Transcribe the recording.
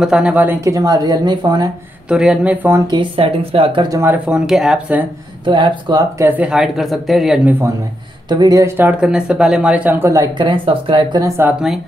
बताने वाले हैं कि जो हमारा Realme phone है तो Realme phone की सेटिंग्स पे आकर जो हमारे फ़ोन के ऐप्स हैं तो ऐप्स को आप कैसे हाइड कर सकते हैं Realme phone में। तो वीडियो स्टार्ट करने से पहले हमारे चैनल को लाइक करें, सब्सक्राइब करें, साथ में।